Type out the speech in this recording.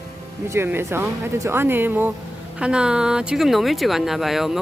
Museum에서 하여튼 저 안에 뭐 하나 지금 너무 일찍 왔나 봐요. 뭐.